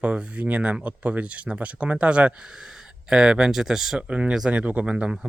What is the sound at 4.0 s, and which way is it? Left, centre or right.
Speech, centre.